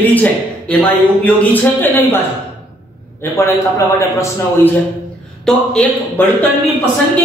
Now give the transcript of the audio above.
છે એમાં એ ઉપયોગી છે કે નહીં પાછું, એ પણ એક આપણા માટે પ્રશ્ન હોય છે. તો એક બળતણની પસંદગી.